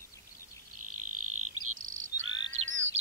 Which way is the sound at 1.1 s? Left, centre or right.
Right.